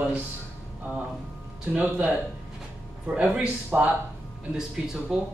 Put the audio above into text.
Was to note that for every spot in this ptuple,